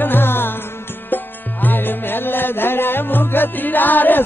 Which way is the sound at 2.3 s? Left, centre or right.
Left.